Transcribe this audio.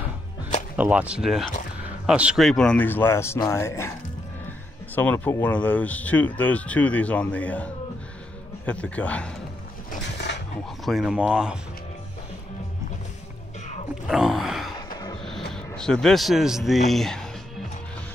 A lot to do. I was scraping on these last night, so I'm gonna put one of those, two of these on the Ithaca. We'll clean them off. So this is the